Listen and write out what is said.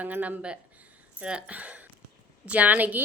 நம்ம ஜானகி.